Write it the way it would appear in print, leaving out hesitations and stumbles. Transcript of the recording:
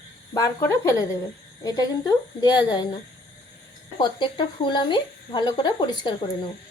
বার করে ফেলে দেবে, এটা কিন্তু দেয়া যায় না। প্রত্যেকটা ফুল আমি ভালো করে পরিষ্কার করে নেব।